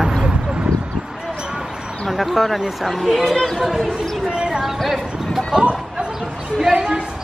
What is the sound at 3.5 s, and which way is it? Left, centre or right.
Speech, centre.